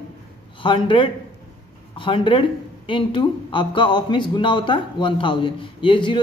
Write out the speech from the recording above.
100 100 into आपका of means गुना होता है 1000, ये 0।